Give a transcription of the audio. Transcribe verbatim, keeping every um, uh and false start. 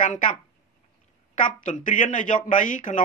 កាន់កាប់កាប់ទន្ទ្រានយកដីក្នុង។